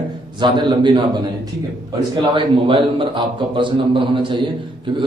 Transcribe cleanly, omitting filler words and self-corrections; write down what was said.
ज़्यादा लंबी ना बनाए, ठीक है। और इसके अलावा एक मोबाइल नंबर आपका पर्सनल नंबर होना चाहिए, क्योंकि।